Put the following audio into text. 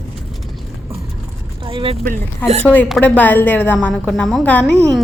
Private building. యాక్చువల్గా ఇప్పుడే బయలుదేరదాం అనుకున్నాము, కానీ.